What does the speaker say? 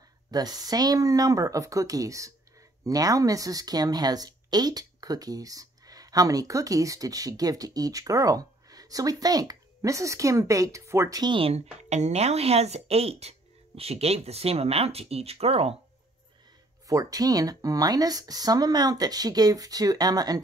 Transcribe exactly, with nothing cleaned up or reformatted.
The same number of cookies. Now Missus Kim has eight cookies. How many cookies did she give to each girl? So we think Missus Kim baked fourteen and now has eight. She gave the same amount to each girl. fourteen minus some amount that she gave to Emma and